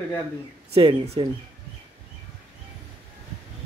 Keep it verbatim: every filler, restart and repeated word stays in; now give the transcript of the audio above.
சரிண்ணே சரிண்ணே.